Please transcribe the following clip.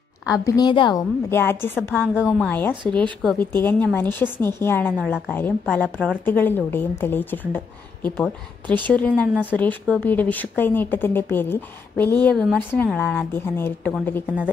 അഭിനേതാവും രാജ്യസഭാംഗവുമായ സുരേഷ് ഗോപി തികഞ്ഞ മനുഷ്യസ്നേഹിയാണെന്നുള്ള കാര്യം പല പ്രവൃത്തികളിലൂടെയും തെളിയിച്ചിട്ടുണ്ട്. ഇപ്പോൾ തൃശ്ശൂരിൽ നടന്ന സുരേഷ് ഗോപിയുടെ വിഷുക്കൈനീട്ടത്തിന്റെ പേരിൽ വലിയ വിമർശനങ്ങളാണ് അദ്ദേഹം നേരിട്ടുകൊണ്ടിരിക്കുന്നത്.